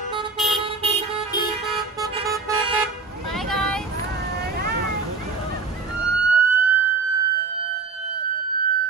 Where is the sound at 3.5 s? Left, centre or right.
Centre.